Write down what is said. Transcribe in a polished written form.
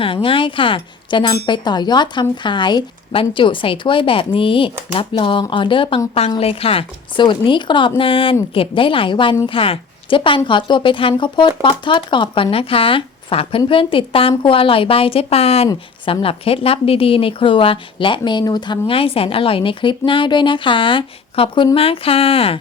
หาง่ายค่ะ จะนำไปต่อยอดทำขาย บรรจุใส่ถ้วยแบบนี้ รับรองออเดอร์ปังๆเลยค่ะ สูตรนี้กรอบนาน เก็บได้หลายวันค่ะ เจ๊ปานขอตัวไปทานข้าวโพดป๊อปทอดกรอบก่อนนะคะ ฝากเพื่อนๆติดตามครัวอร่อย by เจ๊ปานสำหรับเคล็ดลับดีๆในครัว และเมนูทำง่ายแสนอร่อยในคลิปหน้าด้วยนะคะ ขอบคุณมากค่ะ